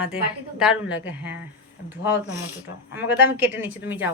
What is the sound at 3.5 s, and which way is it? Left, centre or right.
Speech, centre.